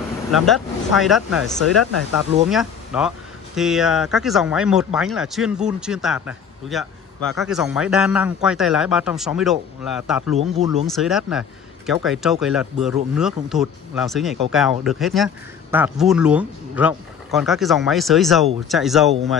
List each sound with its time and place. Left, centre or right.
0.3 s speech: centre
10.3 s speech: centre
10.9 s speech: centre